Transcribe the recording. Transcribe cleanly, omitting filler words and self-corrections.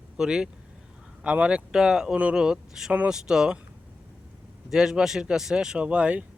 করি। আমার একটা অনুরোধ সমস্ত দেশবাসীর কাছে, সবাই।